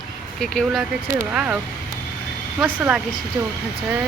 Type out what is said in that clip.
કે કેવું લાગે છે. વાવ, મસ્ત લાગે છે. જો, જય.